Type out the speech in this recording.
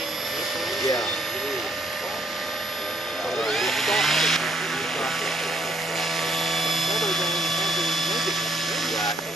Yeah. Better than having negative. Exactly.